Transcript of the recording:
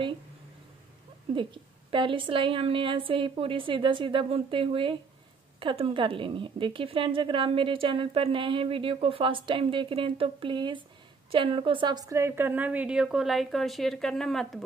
देखिए पहली सिलाई हमने ऐसे ही पूरी सीधा सीधा बुनते हुए ख़त्म कर लेनी है। देखिए फ्रेंड्स, अगर आप मेरे चैनल पर नए हैं, वीडियो को फर्स्ट टाइम देख रहे हैं तो प्लीज़ चैनल को सब्सक्राइब करना, वीडियो को लाइक और शेयर करना मत भूलना।